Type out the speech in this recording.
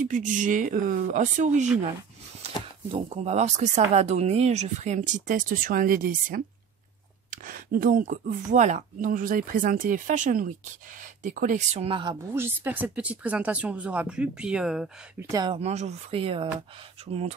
Budget assez original. Donc on va voir ce que ça va donner. Je ferai un petit test sur un des dessins. Donc voilà, donc je vous avais présenté les Fashion Week des collections Marabout. J'espère que cette petite présentation vous aura plu. Puis ultérieurement, je vous montrerai.